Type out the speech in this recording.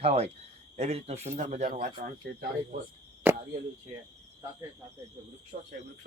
હોય એવી રીતનું સુંદર મજાનું વાતાવરણ છે. ચારેય કોર નારિયેળું છે, સાથે સાથે જે વૃક્ષો છે, વૃક્ષો.